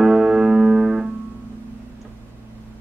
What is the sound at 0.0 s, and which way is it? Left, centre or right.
Music, centre.